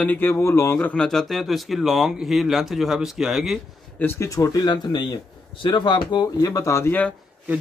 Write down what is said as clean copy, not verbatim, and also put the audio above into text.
यानी कि वो लॉन्ग रखना चाहते हैं तो इसकी लॉन्ग ही लेंथ जो है इसकी आएगी, इसकी छोटी लेंथ नहीं है। सिर्फ आपको ये बता दिया है कि।